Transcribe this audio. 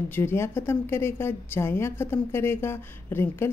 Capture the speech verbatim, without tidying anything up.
झुर्रियाँ ख़त्म करेगा, झाइयाँ ख़त्म करेगा, रिंकल।